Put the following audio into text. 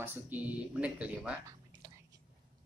Masuki menit kelima.